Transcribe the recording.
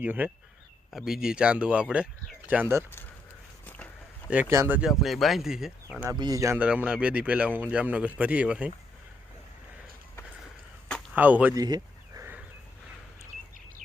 ગયું છે. આ બીજી ચાંદુ આપણે ચાંદર, એક ચાંદર જે આપણે બાંધી છે અને આ બીજી ચાંદર હમણાં 2 દી પહેલાં હું જામનગર ભરી આવ્યા છે. હાવ હજી છે.